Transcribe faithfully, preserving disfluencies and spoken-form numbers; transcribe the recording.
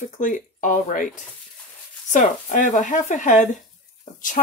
Perfectly all right. So I have a half a head of chopped.